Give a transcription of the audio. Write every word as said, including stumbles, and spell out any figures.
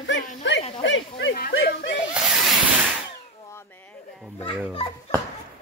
我没了。